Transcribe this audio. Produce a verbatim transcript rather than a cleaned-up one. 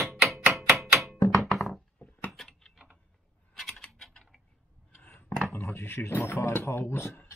And I'll just use my five holes.